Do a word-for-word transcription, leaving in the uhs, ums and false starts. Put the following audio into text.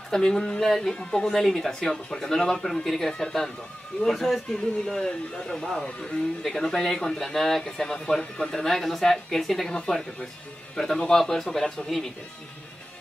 También una, un poco una limitación, pues, porque no lo va a permitir crecer tanto. Porque- Igual sabes que Illumi lo, lo ha traumado, pues. Mm, De que no pelee contra nada que sea más fuerte, contra nada que no sea, que él sienta que es más fuerte, pues. Pero tampoco va a poder superar sus límites.